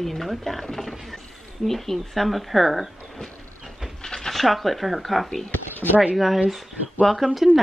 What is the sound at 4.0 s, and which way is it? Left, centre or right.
A woman's voice, centre.